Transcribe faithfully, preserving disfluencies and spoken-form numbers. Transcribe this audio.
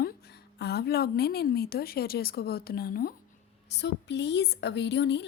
ఆ వ్లాగ్నే నేను మీతో షేర్ చేసుకోబోతున్నాను. సో ప్లీజ్ వీడియోని.